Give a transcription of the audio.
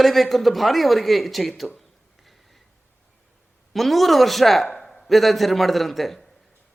ಕಲಿಬೇಕೆಂದು ಭಾರಿ ಅವರಿಗೆ ಇಚ್ಛೆ ಇತ್ತು. 300 ವರ್ಷ ವೇದಾಧ್ಯಯನ ಮಾಡಿದ್ರಂತೆ.